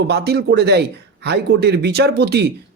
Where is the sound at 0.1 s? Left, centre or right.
Right.